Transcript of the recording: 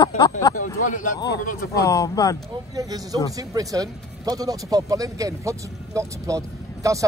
Do I look like plod or not to plod? Oh, man. Oh, yeah, because it's all in Britain. Plod or not to plod. But then again, plod not to plod does sound.